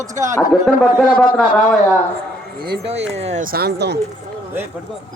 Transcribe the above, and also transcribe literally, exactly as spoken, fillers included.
ఆ గిత్తను పట్టుకెళ్ళబోతున్నా రావయ్యా. ఏంటో ఏ శాంతం.